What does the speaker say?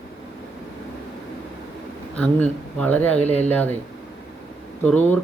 അങ്ങ് വളരെ അകലെയല്ലാതെ തുറവൂർ.